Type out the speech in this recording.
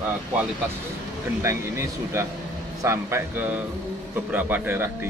Kualitas genteng ini sudah sampai ke beberapa daerah di